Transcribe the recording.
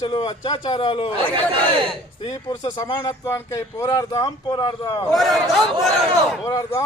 అత్యాచారాలు, స్త్రీ పురుష సమానత్వానికై పోరాడదాం, పోరాడదాం, పోరాడదాం.